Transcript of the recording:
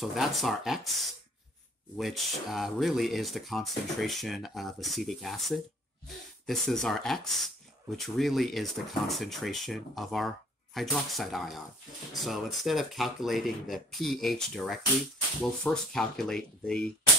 So that's our X, which really is the concentration of acetic acid. This is our X, which really is the concentration of our hydroxide ion. So instead of calculating the pH directly, we'll first calculate the